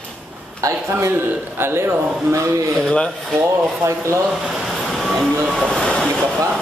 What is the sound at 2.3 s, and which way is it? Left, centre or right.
Speech, right.